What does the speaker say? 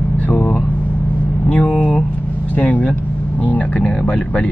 So new steering wheel ni nak kena balut balik.